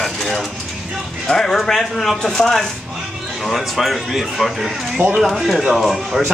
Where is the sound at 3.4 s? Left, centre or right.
Centre.